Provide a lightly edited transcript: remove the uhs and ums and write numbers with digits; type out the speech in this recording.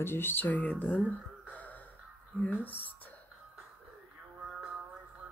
21 jest.